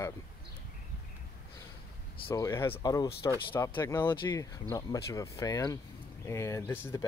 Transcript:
So it has auto start stop technology. I'm not much of a fan, and this is the